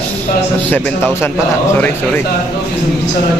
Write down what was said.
7,000 pala. Sorry, sorry. 계속 2,000원.